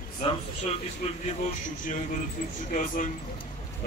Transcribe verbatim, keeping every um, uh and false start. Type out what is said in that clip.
Zamysł wszelkiej sprawiedliwości uczyniony według Twych przykazań.